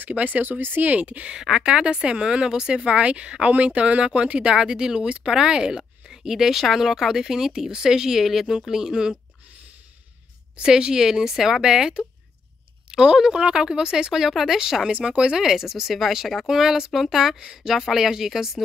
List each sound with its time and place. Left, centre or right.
0.0 s speech: right
0.5 s speech: right
0.8 s speech: right
1.4 s speech: centre
10.6 s speech: right
14.9 s speech: right
15.3 s speech: centre